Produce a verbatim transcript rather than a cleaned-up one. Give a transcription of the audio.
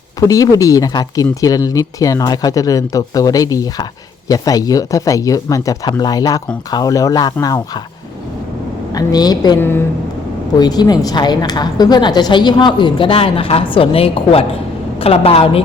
ผู้ดีผู้ดีนะคะ กินทีละนิดทีละน้อยเขาจะเจริญเติบโตได้ดีค่ะ อย่าใส่เยอะถ้าใส่เยอะมันจะทำลายรากของเขาแล้วรากเน่าค่ะ อันนี้เป็น ปุ๋ยที่หนึ่งใช้นะคะ เพื่อนๆอาจจะใช้ยี่ห้ออื่นก็ได้นะคะ ส่วนในขวดคาราบาวนี้